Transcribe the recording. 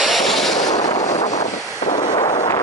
(no speech)